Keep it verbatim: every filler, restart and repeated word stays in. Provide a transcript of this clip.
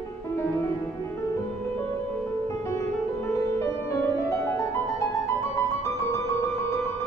(no speech)